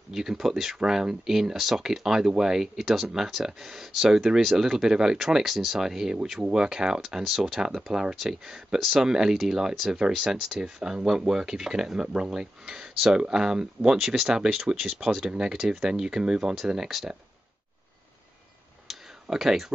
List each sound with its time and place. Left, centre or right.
0.1 s speech: centre
9.0 s speech: centre
18.9 s clicking: centre
19.3 s speech: centre